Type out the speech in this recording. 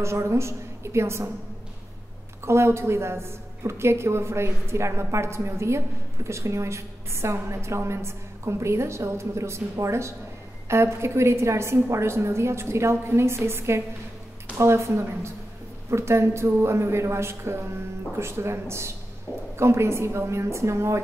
Os órgãos e pensam: qual é a utilidade? Porquê é que eu haverei de tirar uma parte do meu dia? Porque as reuniões são naturalmente compridas, a última durou 5 horas. Porquê é que eu irei tirar 5 horas do meu dia a discutir algo que eu nem sei sequer qual é o fundamento? Portanto, a meu ver, eu acho que os estudantes, compreensivelmente, não olham.